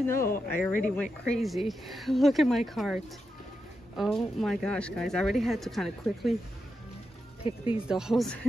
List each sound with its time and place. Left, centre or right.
0.0 s speech: centre
7.4 s speech: centre
7.9 s speech: centre